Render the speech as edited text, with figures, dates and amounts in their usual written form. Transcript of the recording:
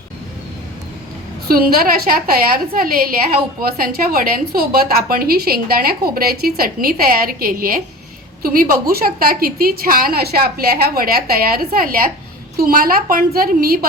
सुंदर अशा तयार झालेल्या ह्या उपवासांच्या वड्यांसोबत आपण ही शेंगदाण्या खोबऱ्याची चटणी तयार केली आहे. तुम्ही बघू शकता किती छान अशा आपल्या ह्या वड्या तयार झाल्यात. तुम्हाला पण जर मी